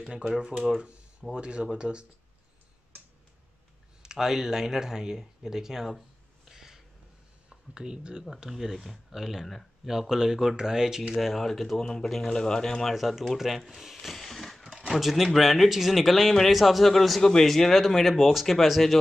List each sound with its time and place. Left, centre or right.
0.0 s speech: centre
0.6 s speech: centre
1.3 s speech: centre
4.0 s speech: centre
6.5 s a sound: centre
7.4 s speech: centre
8.5 s speech: centre
11.1 s speech: centre
12.8 s speech: centre
14.6 s speech: centre